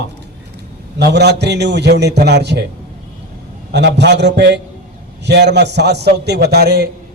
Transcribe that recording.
નવરાત્રિની ઉજવણી થનાર છે. આના ભાગરૂપે શહેરમાં 700થી વધારે.